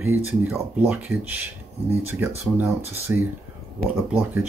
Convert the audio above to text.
Heating, you've got a blockage, you need to get someone out to see what the blockage.